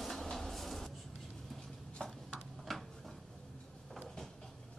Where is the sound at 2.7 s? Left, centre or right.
Centre.